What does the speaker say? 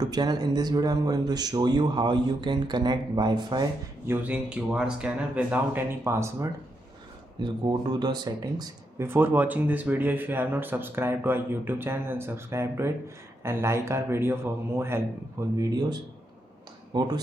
Channel. In this video I'm going to show you how you can connect Wi-Fi using QR scanner without any password. Just go to the settings. Before watching this video, if you have not subscribed to our YouTube channel, then subscribe to it and like our video for more helpful videos. Go to